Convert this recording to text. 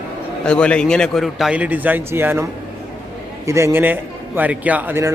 അതുപോലെ ഇങ്ങനെയൊക്കെ ഒരു ടൈല് ഡിസൈൻ ചെയ്യാനും ഇതെങ്ങനെ വരയ്ക്കുക, അതിനുള്ള.